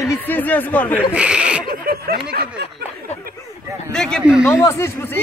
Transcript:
Litsenziyasi bor bu yerda. Meniki bu deydi. Lekin novvos nech bo'lsa.